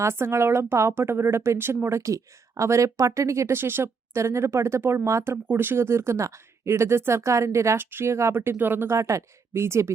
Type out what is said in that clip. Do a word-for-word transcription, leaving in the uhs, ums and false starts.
മാസങ്ങളോളം പാവപ്പെട്ടവരുടെ പെൻഷൻ മുടക്കി അവരെ പട്ടിണിക്കിട്ട ശേഷം തെരഞ്ഞെടുപ്പ് അടുത്തപ്പോൾ മാത്രം കുടിശ്ശിക തീർക്കുന്ന ഇടത് സർക്കാരിന്റെ രാഷ്ട്രീയ കാപട്യം തുറന്നുകാട്ടാൻ B J P.